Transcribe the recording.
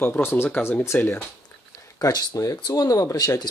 По вопросам заказа мицелия качественного и акционного обращайтесь.